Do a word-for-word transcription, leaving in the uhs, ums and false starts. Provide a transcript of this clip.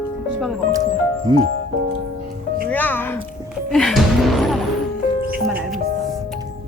수박을 먹었으면. 음. 몰라. 엄마는 알고 있어.